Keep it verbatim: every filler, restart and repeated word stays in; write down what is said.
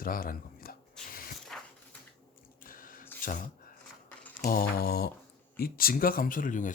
라는 겁니다. 자, 어, 이 증가 감소를 이용해서.